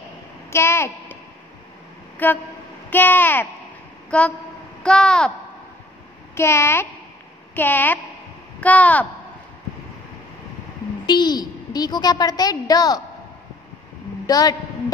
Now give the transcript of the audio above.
Cat, क cap, क cup, cat, cap, cup. D, D को क्या पढ़ते हैं? ड, ड।